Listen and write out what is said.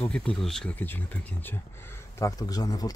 Łokietniku troszeczkę takie dziwne pęknięcie. Tak, to grzane.